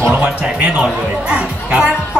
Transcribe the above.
ของรางวัลแจกแน่นอนเลย อ่ะ ครับ ฝาก